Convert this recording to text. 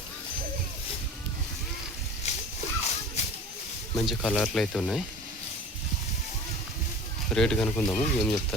మంచి కలర్లు అయితే ఉన్నాయి. రేటు కనుక్కుందాము, ఏం చెప్తారు.